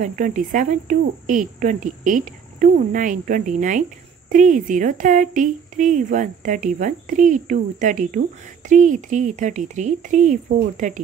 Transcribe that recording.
27, 2 8 28, 2 9 29, 3 0 30, 3 1 31, 3 2 32, 3 3 33, 3 4 30.